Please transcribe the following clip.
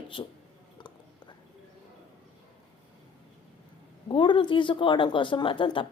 గూడును తీసుకోవడం కోసం మాత్రం.